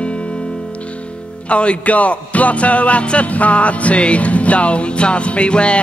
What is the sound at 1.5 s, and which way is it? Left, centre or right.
Music, left.